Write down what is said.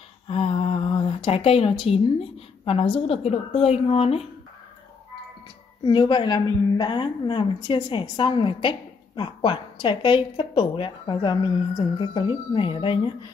trái cây nó chín ấy, và nó giữ được cái độ tươi ngon ấy. Như vậy là mình đã làm chia sẻ xong cái cách bảo quản trái cây cất tủ đấy ạ. Và giờ mình dừng cái clip này ở đây nhé.